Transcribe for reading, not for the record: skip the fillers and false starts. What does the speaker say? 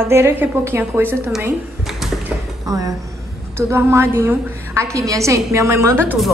Geladeira, que é pouquinha coisa também. Olha, tudo arrumadinho. Aqui, minha gente, minha mãe manda tudo,